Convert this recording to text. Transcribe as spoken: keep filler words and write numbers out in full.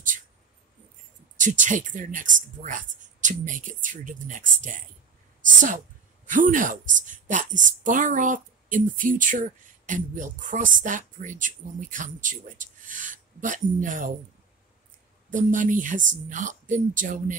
To take their next breath to make it through to the next day. So, who knows? That is far off in the future, and we'll cross that bridge when we come to it. But no, the money has not been donated.